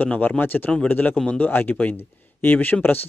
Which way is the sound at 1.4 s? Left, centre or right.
Left.